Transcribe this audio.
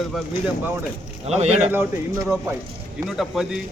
Medium బాగుండాయి. 47 ఒకటి 200 రూపాయలు, 210.